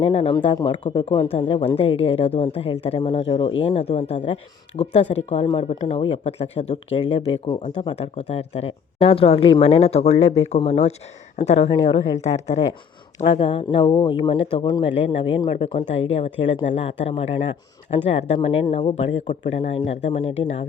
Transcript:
ಮನೇನ ನಮ್ದಾಗಿ ಮಾಡ್ಕೋಬೇಕು ಅಂತಂದರೆ ಒಂದೇ ಐಡಿಯಾ ಇರೋದು ಅಂತ ಹೇಳ್ತಾರೆ ಮನೋಜ್ ಅವರು. ಏನದು ಅಂತಂದರೆ ಗುಪ್ತಾ ಸರಿ ಕಾಲ್ ಮಾಡಿಬಿಟ್ಟು ನಾವು 70 ಲಕ್ಷ ದುಡ್ಡು ಕೇಳಲೇಬೇಕು ಅಂತ ಮಾತಾಡ್ಕೋತಾ ಇರ್ತಾರೆ. ಏನಾದರೂ ಆಗಲಿ ಮನೇನ ತಗೊಳ್ಳೇಬೇಕು ಮನೋಜ್ ಅಂತ ರೋಹಿಣಿಯವರು ಹೇಳ್ತಾ ಇರ್ತಾರೆ. ಆಗ ನಾವು ಈ ಮನೆ ತೊಗೊಂಡ್ಮೇಲೆ ನಾವೇನು ಮಾಡಬೇಕು ಅಂತ ಐಡಿಯಾ ಅವತ್ತು ಹೇಳಿದ್ನಲ್ಲ, ಆ ಥರ ಮಾಡೋಣ. ಅಂದರೆ ಅರ್ಧ ಮನೆ ನಾವು ಬಾಡಿಗೆ ಕೊಟ್ಬಿಡೋಣ, ಇನ್ನು ಅರ್ಧ ಮನೇಲಿ ನಾವು.